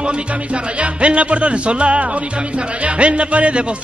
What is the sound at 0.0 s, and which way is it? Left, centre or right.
Music, right.